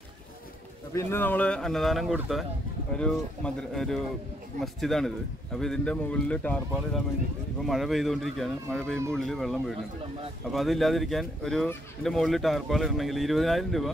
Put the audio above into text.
അപ്പോൾ ഇന്ന് നമ്മൾ അന്നദാനം കൊടുത്ത ഒരു മസ്ജിദാണിത്. അപ്പോൾ ഇതിന്റെ മുകളിൽ ടാർപ്പാൾ ഇടാൻ വേണ്ടിയിട്ട് ഇപ്പോൾ മഴ പെയ്തുകൊണ്ടിരിക്കുകയാണ്. മഴ പെയ്യുമ്പോൾ ഉള്ളിൽ വെള്ളം വീഴുന്നുണ്ട്. അപ്പോൾ അതില്ലാതിരിക്കാൻ ഇതിന്റെ മുകളിൽ ടാർപ്പാൾ ഇടണമെങ്കിൽ 20,000 രൂപ.